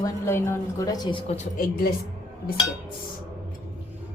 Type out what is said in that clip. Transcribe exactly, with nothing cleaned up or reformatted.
ఓవెన్లో అయినా కూడా చేసుకోవచ్చు ఎగ్లెస్ బిస్కెట్స్.